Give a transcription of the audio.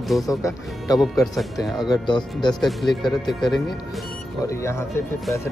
200 का टॉपअप कर सकते हैं। अगर 10 का क्लिक करें तो करेंगे और यहाँ से फिर पैसे।